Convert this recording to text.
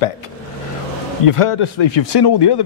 You've heard us, if you've seen all the other